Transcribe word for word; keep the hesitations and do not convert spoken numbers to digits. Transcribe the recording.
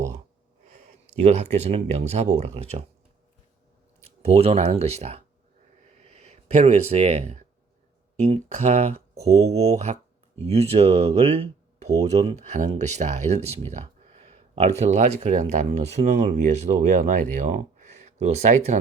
이걸 학교에서는 명사보어라 그러죠. 보존하는 것이다. 페루에서의 잉카 고고학 유적을 보존하는 것이다. 이런 뜻입니다. archaeological이라는 단어는 수능을 위해서도 외워놔야 돼요. 그리고 사이트라는